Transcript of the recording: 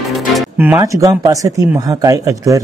માચ ગામ પાસેથી મહાકાય અજગર.